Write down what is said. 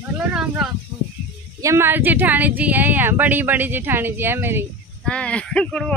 राम राम। ये हमारी जेठानी जी है, यहाँ बड़ी बड़ी जेठानी जी है मेरी। हाँ।